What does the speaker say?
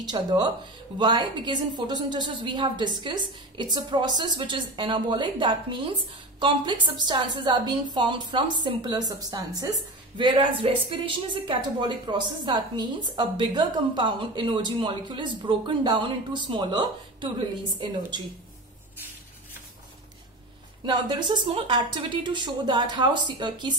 Each other. Why? Because in photosynthesis we have discussed it's a process which is anabolic. That means complex substances are being formed from simpler substances. Whereas respiration is a catabolic process. That means a bigger compound energy molecule is broken down into smaller to release energy. Now there is a small activity to show that how